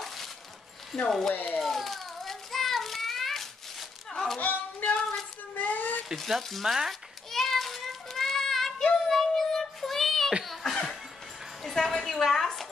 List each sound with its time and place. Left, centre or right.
0.9 s speech: centre
1.3 s speech: left
1.6 s child singing: centre
4.4 s speech: left
5.6 s a sound: left
6.1 s speech: centre
6.9 s child singing: centre
10.4 s laughter: centre
10.7 s music: centre
11.7 s a woman's voice: centre